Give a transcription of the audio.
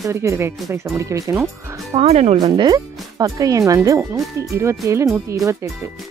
வரைக்கும் இருக்கிற எக்ஸசைஸை முடிக்க வைக்கணும். பாடநூல் வந்து பக்க எண் வந்து 127, 128.